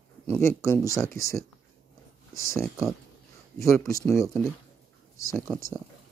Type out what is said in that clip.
Nou gen grenn boul sa ki se 50. Jwe l plis New York, tande. 50 sa.